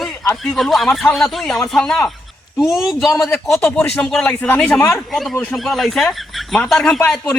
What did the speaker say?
আর কি করলু? আমার ছাল না তুই, আমার ছাল না। তুই জন্ম দিতে কত পরিশ্রম করা লাগিছে জানিস? আমার কত পরিশ্রম করা লাগিছে, মাথার ঘাম পায়ে পড়ি।